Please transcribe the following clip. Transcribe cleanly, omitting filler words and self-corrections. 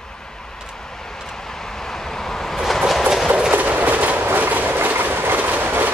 (no speech)